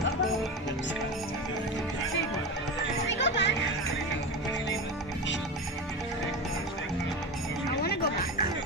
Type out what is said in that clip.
Can we go back? I want to go back.